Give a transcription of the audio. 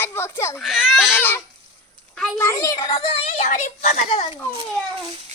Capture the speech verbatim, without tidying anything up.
Box. തള്ളിയിടണത്. ഇപ്പൊ തന്നെ തള്ളി.